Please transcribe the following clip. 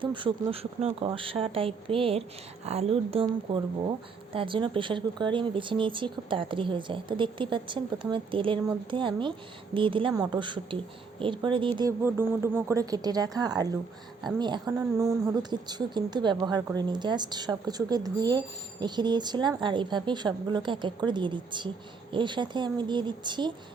একদম শুকনো শুকনো কষা টাইপের আলুর দম করব, তার জন্য প্রেশার কুকারই আমি বেছে নিয়েছি, খুব তাড়াতাড়ি হয়ে যায়। তো দেখতেই পাচ্ছেন প্রথমে তেলের মধ্যে আমি দিয়ে দিলাম মটরশুঁটি, এরপরে দিয়ে দেবো ডুমো ডুমো করে কেটে রাখা আলু। আমি এখনও নুন হলুদ কিচ্ছু কিন্তু ব্যবহার করিনি, জাস্ট সব কিছুকে ধুয়ে রেখে দিয়েছিলাম আর এইভাবেই সবগুলোকে এক এক করে দিয়ে দিচ্ছি। এর সাথে আমি দিয়ে দিচ্ছি